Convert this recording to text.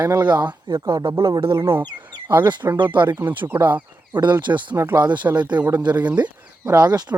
ఫైనల్గా ఈ యొక్క డబ్బుల విడుదలను ఆగస్టు 2వ తారీఖు నుంచి కూడా విడుదల చేస్తున్నట్లు ఆదేశాలు అయితే ఇవ్వడం జరిగింది. మరి ఆగస్టు